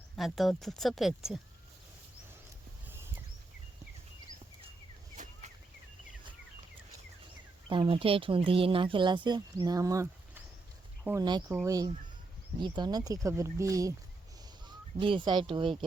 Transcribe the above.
આ તો સફેદ છે. આમાં ઠેઠ ઊંધી નાખેલા છે ને આમાં શું નાખ્યું હોય એ તો નથી ખબર. બી બી સાઈટ હોય કે.